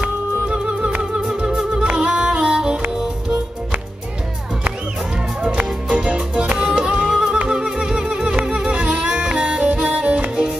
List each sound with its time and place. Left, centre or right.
0.0 s music: centre
5.9 s music: centre